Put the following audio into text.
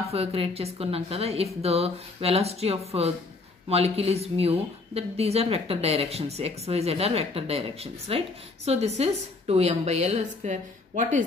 Create చేసుకున్నాం కదా. If the velocity of molecule is mu, that these are vector directions, x, y, z are vector directions, right? So this is 2m by L square. What is